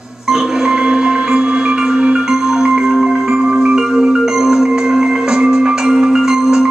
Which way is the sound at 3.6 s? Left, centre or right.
Centre.